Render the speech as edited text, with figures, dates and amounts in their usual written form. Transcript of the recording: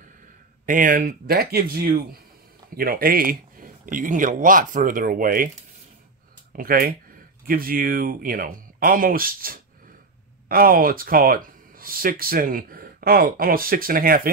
And that gives you, you know, you can get a lot further away, okay? Gives you, you know, almost, oh, let's call it almost 6.5